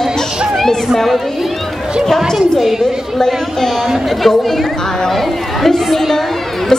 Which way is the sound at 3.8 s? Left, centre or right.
Centre.